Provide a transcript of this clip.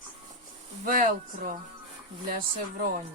Велкро для шевронів.